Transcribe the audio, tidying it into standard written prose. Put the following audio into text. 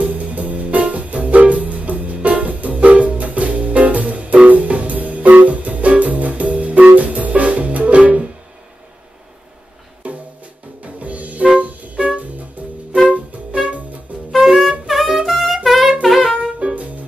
(no speech)